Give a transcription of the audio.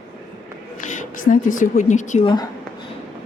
Ви знаєте, сьогодні хотіла.